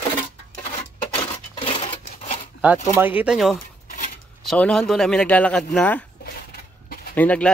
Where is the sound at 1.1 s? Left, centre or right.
Centre.